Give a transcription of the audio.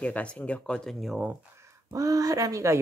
개가 생겼거든요. 와, 하람이가.